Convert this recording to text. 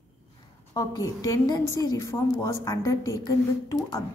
Okay, tenancy reform was undertaken with two